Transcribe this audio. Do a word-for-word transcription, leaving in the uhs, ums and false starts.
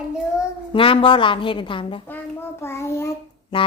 งามบ่หลานเฮ็ดเป็นทำเด้อ งามบ่ไป